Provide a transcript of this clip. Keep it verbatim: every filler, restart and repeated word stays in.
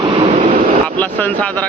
आपला सण साजरा.